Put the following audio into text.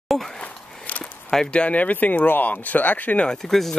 I've done everything wrong. So actually, no, I think this is